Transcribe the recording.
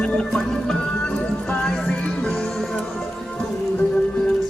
ขวัญบ้านปลายสีเมืองรุ่งเรืองเมือง